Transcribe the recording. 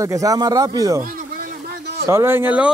El que sea más rápido. Solo en el